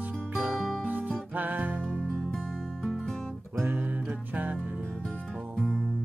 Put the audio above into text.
Comes to pass when a child is born.